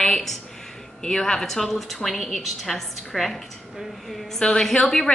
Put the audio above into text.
You have a total of 20 each test, correct? Mm-hmm. So that he'll be ready.